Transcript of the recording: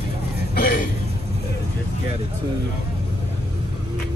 Just got it too.